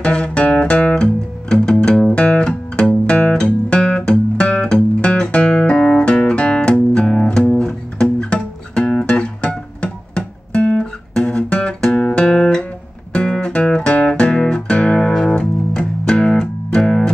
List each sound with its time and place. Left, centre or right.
0.0 s music: left
2.1 s guitar: left
7.3 s music: left
11.3 s guitar: left
13.1 s music: left